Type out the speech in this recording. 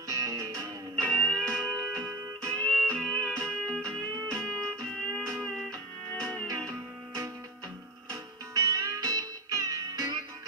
(no speech)